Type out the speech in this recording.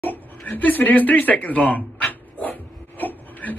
This video is 3 seconds long.